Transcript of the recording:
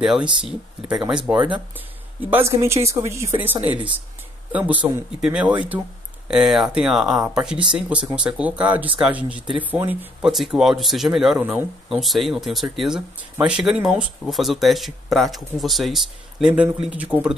Dela em si, ele pega mais borda. E basicamente é isso que eu vi de diferença neles. Ambos são IP68, tem a parte de 100 que você consegue colocar, discagem de telefone, pode ser que o áudio seja melhor ou não, não sei, não tenho certeza. Mas chegando em mãos, eu vou fazer o teste prático com vocês. Lembrando que o link de compra